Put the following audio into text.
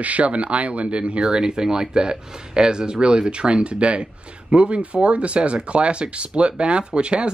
Shove an island in here or anything like that, as is really the trend today. Moving forward, this has a classic split bath, which has